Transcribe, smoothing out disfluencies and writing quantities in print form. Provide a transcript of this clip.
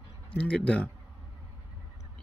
Он говорит, да.